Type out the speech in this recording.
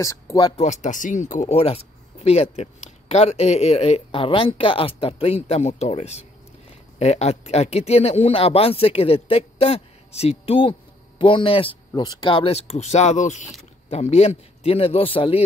4 hasta 5 horas. Fíjate, arranca hasta 30 motores. Aquí tiene un avance que detecta si tú pones los cables cruzados. También tiene dos salidas.